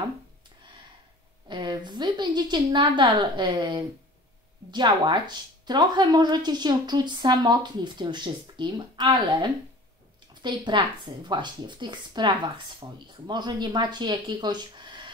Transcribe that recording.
Wy będziecie nadal działać, trochę możecie się czuć samotni w tym wszystkim, ale w tej pracy właśnie, w tych sprawach swoich. Może nie macie jakiegoś